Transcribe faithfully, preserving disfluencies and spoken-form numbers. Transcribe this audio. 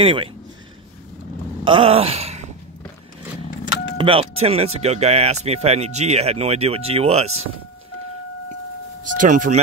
Anyway, uh, about ten minutes ago, a guy asked me if I had any G. I had no idea what G was. It's a term for